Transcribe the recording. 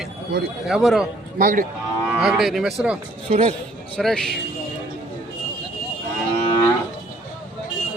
ಯಾವೂರು? ಮಾಗಡಿ. ಮಾಗಡಿ. ನಿಮ್ಮ ಹೆಸರು? ಸುರೇಶ್. ಸುರೇಶ್.